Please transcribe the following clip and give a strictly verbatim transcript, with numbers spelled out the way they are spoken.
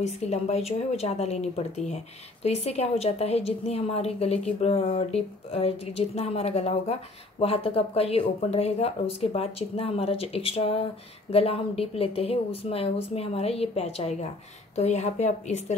इसकी लंबाई जो है वो ज़्यादा लेनी पड़ती है। तो इससे क्या हो जाता है, जितनी हमारे गले की डीप, जितना हमारा गला होगा वहाँ तक आपका ये ओपन रहेगा और उसके बाद जितना हमारा एक्स्ट्रा गला हम डीप लेते हैं उसमें उसमें हमारा ये पैच आएगा। तो यहाँ पे आप इस तरह।